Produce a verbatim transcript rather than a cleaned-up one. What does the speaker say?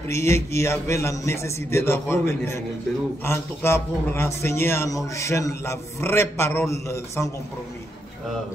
Prié qu'il y avait la nécessité De los d'avoir jóvenes en el Perú. En tout cas pour renseigner à nos jeunes la vraie parole sans compromis. Ah.